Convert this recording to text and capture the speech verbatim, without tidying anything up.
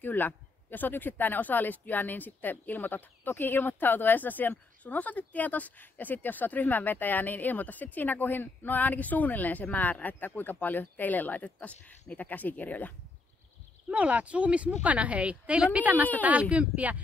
Kyllä. Jos olet yksittäinen osallistuja, niin sitten ilmoitat toki ilmoittautuessa sen sun osoitetietos. Ja sitten jos olet ryhmän vetäjä, niin ilmoita sitten siinä kohin noin ainakin suunnilleen se määrä, että kuinka paljon teille laitettaisiin niitä käsikirjoja. Me ollaan Zoomissa mukana, hei. Teille No pitämässä tätä L kymmenen.